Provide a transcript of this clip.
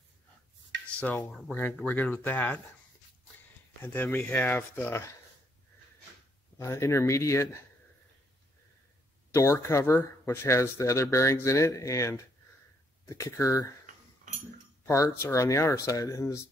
So we're good with that. And then we have the intermediate door cover, which has the other bearings in it, and the kicker parts are on the outer side. And this